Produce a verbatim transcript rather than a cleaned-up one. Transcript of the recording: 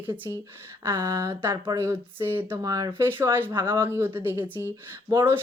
দেখেছি, তারপরে হচ্ছে তোমার ফেস ওয়াশ ভাগাভাগি হতে দেখেছি, বড়।